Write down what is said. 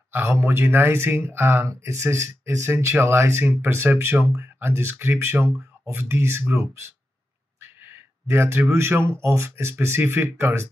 A homogenizing and essentializing perception and description of these groups. The attribution of specific